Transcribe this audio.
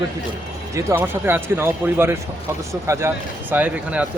কি করে? যেহেতু আমার সাথে আজকে নবাব পরিবারের সদস্য খাজা সাহেব এখানে।